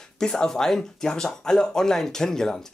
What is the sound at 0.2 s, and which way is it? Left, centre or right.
Speech, centre.